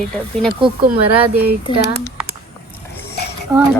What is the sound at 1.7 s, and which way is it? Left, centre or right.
Speech, centre.